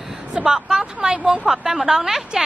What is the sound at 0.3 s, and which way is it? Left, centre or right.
Speech, right.